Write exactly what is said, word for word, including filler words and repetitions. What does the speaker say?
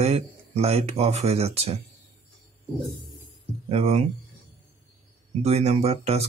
Light off হয়ে যাচ্ছে এবং দুই নাম্বার টাচ।